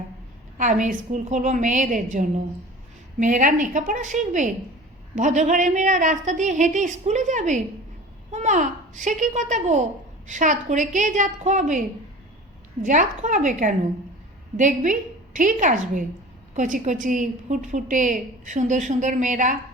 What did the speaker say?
আমি স্কুল খুলব মেয়েদের জন্য। মেয়েরা লেখাপড়া শিখবে, ভদ্রঘরের মেয়েরা রাস্তা দিয়ে হেঁটে স্কুলে যাবে। ওমা, সে কি কথা গো! সাত করে কে জাত খোয়াবে? জাত খোয়াবে কেন? দেখবি ঠিক আসবে, কচি কচি ফুটফুটে সুন্দর সুন্দর মেয়েরা।